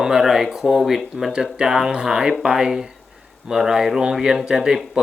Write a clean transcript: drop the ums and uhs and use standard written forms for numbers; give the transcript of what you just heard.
เมื่อไรโควิดมันจะจางหายไป เมื่อไรโรงเรียนจะได้เป